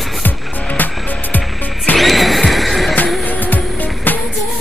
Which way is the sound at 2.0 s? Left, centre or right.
Centre.